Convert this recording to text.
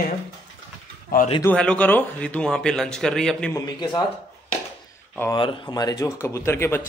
और रिदु हेलो करो, रिदु वहाँ पे लंच कर रही है अपनी मम्मी के साथ। और हमारे जो कबूतर के बच्चे।